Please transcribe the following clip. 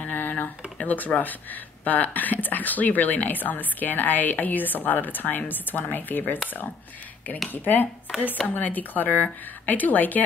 I know, it looks rough, but it's actually really nice on the skin. I use this a lot of the times. It's one of my favorites, so I'm gonna keep it. This I'm gonna declutter. I do like it.